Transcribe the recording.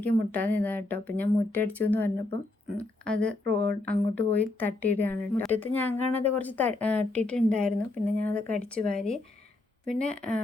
മുട്ടാതെ നിന്നതാണ് കേട്ടോ. അപ്പം ഞാൻ മുറ്റടിച്ചു എന്ന് പറഞ്ഞപ്പം അത് റോഡ് അങ്ങോട്ട് പോയി തട്ടിയിടുകയാണ്. മുറ്റത്ത് ഞാൻ കാണാതെ കുറച്ച് തട്ടിയിട്ടുണ്ടായിരുന്നു. പിന്നെ ഞാനതൊക്കെ അടിച്ചു വാരി. പിന്നെ.